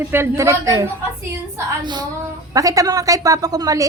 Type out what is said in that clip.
Field trip eh. Luwagan mo kasi yun sa ano. Pakita mo nga kay Papa kung maliit.